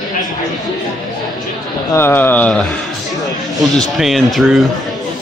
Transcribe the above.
We'll just pan through.